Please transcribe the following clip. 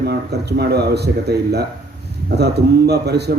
ಖರ್ಚು ಮಾಡುವ ಅವಶ್ಯಕತೆ ಇಲ್ಲ, ಅಥವಾ ತುಂಬ ಪರಿಶ್ರಮ.